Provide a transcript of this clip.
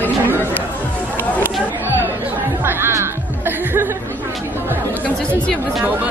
The consistency of this boba